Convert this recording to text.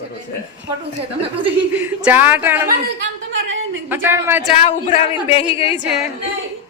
ખોટું છે, તમે બધી ચા અટાણમાં કામ તમારે ને. અટાણમાં ચા ઉભરાવીને બેહી ગઈ છે.